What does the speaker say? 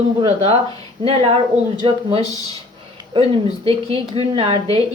Burada neler olacakmış önümüzdeki günlerde.